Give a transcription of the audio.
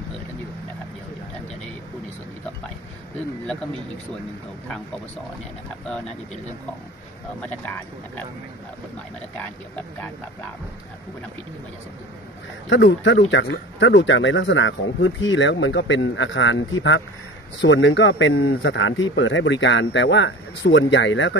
เปิดกันอยู่นะครับเดี๋ยวท่านจะได้พูดในส่วนนี้ต่อไป ซึ่งแล้วก็มีอีกส่วนหนึ่งของทางปปสเนี่ยนะครับก็น่าจะเป็นเรื่องของมาตรการนะครับกฎหมายมาตรการเกี่ยวกับการปราบปรามผู้กระทำผิดเกี่ยวกับยาเสพติด ถ้าดูจากในลักษณะของพื้นที่แล้วมันก็เป็นอาคารที่พัก ส่วนหนึ่งก็เป็นสถานที่เปิดให้บริการ แต่ว่าส่วนใหญ่แล้วก็